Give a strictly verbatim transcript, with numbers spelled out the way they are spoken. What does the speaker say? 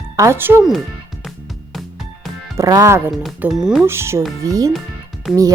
А чому? Правильно, тому що він